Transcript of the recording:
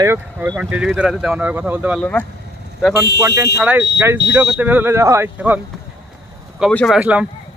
যাই হোক, এখন টেডির ভিতরে আছে, তেমন ভাবে কথা বলতে পারলো না। তো এখন কন্টেন্ট ছাড়াই গাইজ ভিডিও করতে বেরোলে যাওয়া হয়। এখন কফি শপে আসলাম।